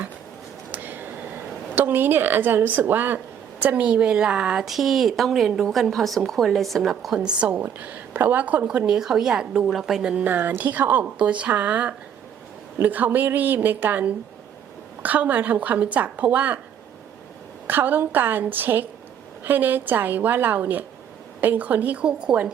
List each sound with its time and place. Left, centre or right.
0.7 s a sound: right
1.7 s a woman's voice: right
9.0 s a woman's voice: centre
10.2 s speech: right
17.7 s speech: right